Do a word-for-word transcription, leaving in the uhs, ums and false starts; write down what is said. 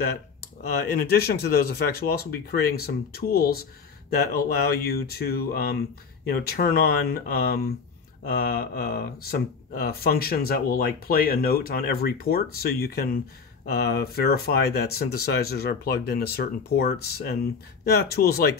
That uh, in addition to those effects, we'll also be creating some tools that allow you to um, you know, turn on um, uh, uh, some uh, functions that will like play a note on every port, so you can uh, verify that synthesizers are plugged into certain ports, and uh, tools like